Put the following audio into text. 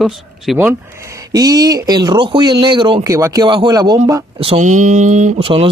Simón. Y el rojo y el negro que va aquí abajo de la bomba son los